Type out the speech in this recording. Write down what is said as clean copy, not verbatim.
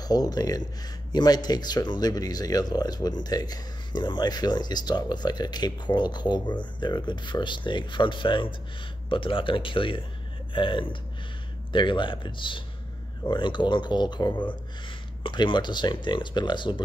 Holding it, you might take certain liberties that you otherwise wouldn't take. You know, my feelings, you start with like a Cape Coral Cobra. They're a good first snake, front fanged, but they're not going to kill you. And they're elapids, or an Angolan Coral Cobra, pretty much the same thing. It's been a little.